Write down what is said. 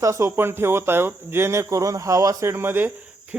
तास ओपन ठेवत आहोत, जेणेकरून हवा शेडमध्ये.